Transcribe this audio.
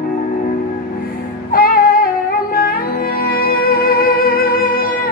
ও মা।